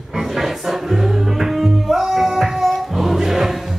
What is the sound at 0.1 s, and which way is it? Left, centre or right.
Music, centre.